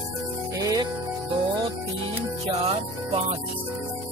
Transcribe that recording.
1 2 3 4 5।